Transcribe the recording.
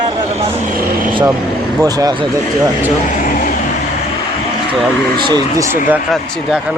সব বসে আছে, দেখতে পাচ্ছ। তো আমি সেই দৃশ্য দেখাচ্ছি, দেখানো।